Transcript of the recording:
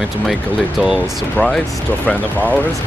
To make a little surprise to a friend of ours.